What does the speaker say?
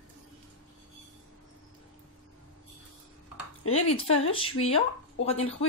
غير يدفى غير شوية وغادي نخويه.